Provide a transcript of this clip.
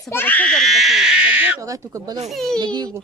سفق الشجر بس دقيت وقعدت كبلو دقيقة.